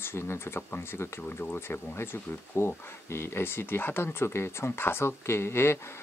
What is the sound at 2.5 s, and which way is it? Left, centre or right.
Speech, left.